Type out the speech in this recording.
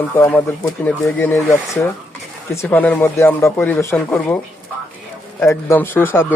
তো আমাদের প্রতিনিধি এগিয়ে নিয়ে যাচ্ছে, কিছুক্ষণের মধ্যে আমরা পরিবেশন করব। একদম সুস্বাদু।